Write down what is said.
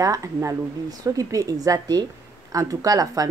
Nalobi soki mpe eza te, en tout cas la famille.